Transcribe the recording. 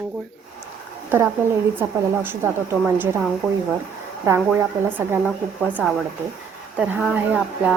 तर आपल्या लेडीजचा पहिला लक्ष जातो तो म्हणजे रांगोळीवर. रांगोळी आपल्याला सगळ्यांना खूपच आवडते. तर हा आहे आपला.